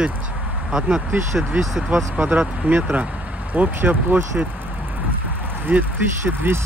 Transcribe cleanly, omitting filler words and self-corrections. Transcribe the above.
1220 квадратных метра. Общая площадь 2200.